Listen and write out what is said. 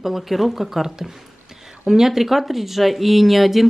Блокировка карты. У меня 3 картриджа и ни один